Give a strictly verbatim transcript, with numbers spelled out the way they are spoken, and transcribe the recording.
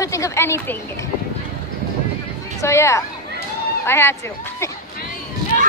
Think of anything. So yeah, I had to.